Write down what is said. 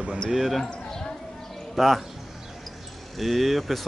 Bandeira. Tá. E o pessoal.